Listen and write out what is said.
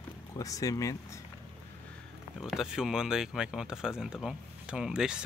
Com a semente. Eu vou estar filmando aí como é que vamos estar fazendo, tá bom? Então deixa.